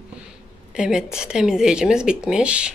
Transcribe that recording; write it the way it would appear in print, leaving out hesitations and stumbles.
Evet, temizleyicimiz bitmiş.